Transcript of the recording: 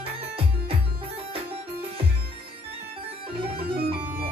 (no speech)